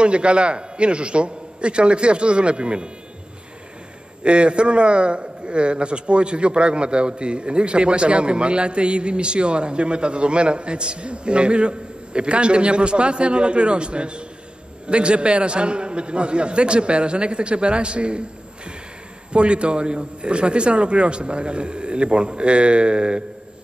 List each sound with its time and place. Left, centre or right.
0.0 s a man's voice: right
4.2 s a man's voice: right
19.3 s a man's voice: right